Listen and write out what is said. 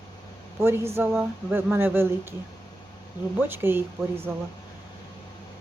Порізала. В мене великі зубочки, я їх порізала.